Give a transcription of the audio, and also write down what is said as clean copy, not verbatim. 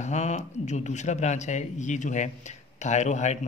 यहाँ जो दूसरा ब्रांच है ये जो है थायरोहाइड।